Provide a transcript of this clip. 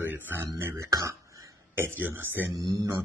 From America. If yuh nuh send no.